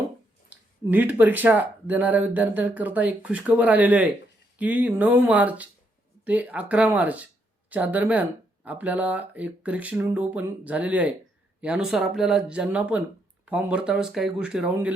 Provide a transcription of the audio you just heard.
नीट परीक्षा देणाऱ्या विद्यार्थ्यांकरता एक खुशखबर आलेली आहे की 9 मार्च ते 11 मार्चच्या दरम्यान आपल्याला एक correction window open झालेली आहे. यानुसार आपल्याला ज्यांना पण फॉर्म भरता वेळेस काही गोष्टी राहून गेल्या.